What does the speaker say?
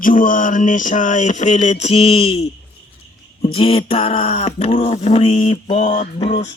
জুয়ার নেশায় ফেলেছি যে তারা পুরোপুরি পথভ্রষ্ট।